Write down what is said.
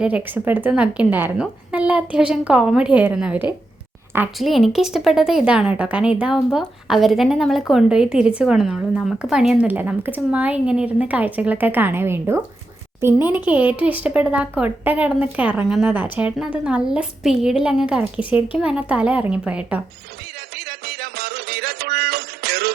രക്ഷപ്പെടുത്തുന്നൊക്കെ ഉണ്ടായിരുന്നു. നല്ല അത്യാവശ്യം കോമഡി ആയിരുന്നു അവർ. ആക്ച്വലി എനിക്കിഷ്ടപ്പെട്ടത് ഇതാണ് കേട്ടോ. കാരണം ഇതാവുമ്പോൾ അവർ തന്നെ നമ്മളെ കൊണ്ടുപോയി തിരിച്ചു കൊണ്ടുവന്നോളൂ. നമുക്ക് പണിയൊന്നുമില്ല, നമുക്ക് ചുമ്മാ ഇങ്ങനെ ഇരുന്ന് കാഴ്ചകളൊക്കെ കാണാൻ വേണ്ടു. പിന്നെ എനിക്ക് ഏറ്റവും ഇഷ്ടപ്പെട്ടത് ആ കൊട്ട കിടന്ന് കറങ്ങുന്നതാണ്. ചേട്ടനത് നല്ല സ്പീഡിൽ അങ്ങ് കറക്കി. ശരിക്കും പറഞ്ഞാൽ തല ഇറങ്ങിപ്പോയി കേട്ടോ. തിര തിര തിര മറുതിര തുള്ളും.